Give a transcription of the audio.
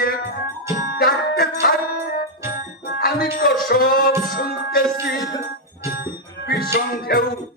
ডাকতে থাক, আমি তো সব শুনতেছি। ভীষণ ঢেউ।